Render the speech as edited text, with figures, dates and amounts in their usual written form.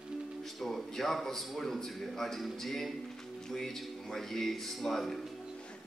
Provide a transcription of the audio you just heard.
Что я позволил тебе один день быть в моей славе.